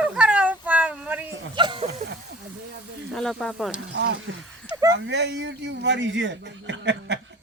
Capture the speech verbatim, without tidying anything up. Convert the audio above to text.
હાલો પાપડ. આ બે યુટ્યુબ વાળી છે.